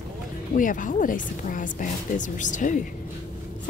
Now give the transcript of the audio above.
We have holiday surprise bath fizzers too.